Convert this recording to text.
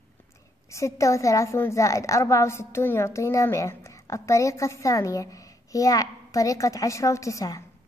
36 زائد 64 يعطينا 100. الطريقة الثانية هي طريقة 10 و9.